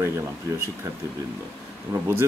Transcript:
গেলাম। প্রিয় শিক্ষার্থীবৃন্দ, তোমরা বুঝে।